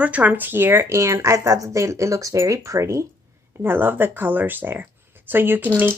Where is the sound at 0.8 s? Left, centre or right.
Right.